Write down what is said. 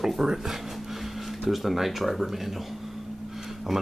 Over it. There's the Nitedriver manual. I'm